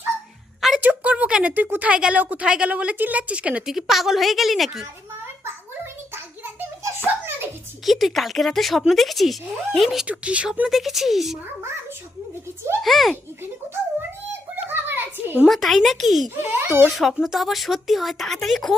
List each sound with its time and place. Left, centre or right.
0.8 s a sound: centre
1.8 s a woman's voice: centre
3.7 s speech: centre
7.1 s a sound: right
7.9 s speech: centre
10.1 s a woman's voice: centre
10.7 s speech: centre
12.8 s speech: centre
14.5 s a sound: right
15.4 s speech: centre
16.3 s a child's voice: right
16.9 s speech: centre